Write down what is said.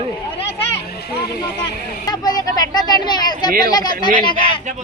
ఇక్కడ పెట్టొద్దండి, మేము.